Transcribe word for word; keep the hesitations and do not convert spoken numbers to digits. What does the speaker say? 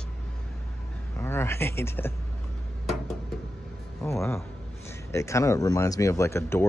All right. Oh, wow. It kind of reminds me of like a door.